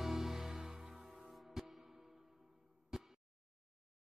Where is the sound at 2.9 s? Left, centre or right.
Centre.